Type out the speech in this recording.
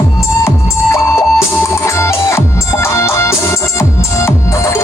(no speech)